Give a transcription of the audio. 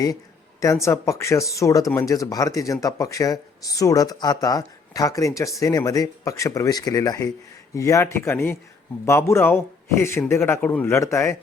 त्यांचा पक्ष सोडत, म्हणजेच भारतीय जनता पक्ष सोडत आता ठाकरेंच्या सेनेमध्ये पक्षप्रवेश केलेला आहे. या ठिकाणी बाबूराव हे शिंदेगटाकडून लढत आहे.